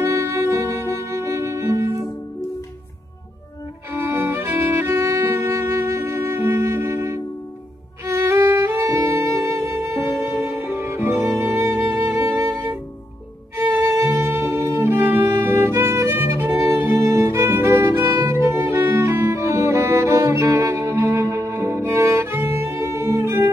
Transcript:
(no speech)